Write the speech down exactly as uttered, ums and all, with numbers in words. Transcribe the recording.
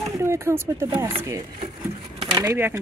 I wonder do it comes with the basket? Or maybe I can.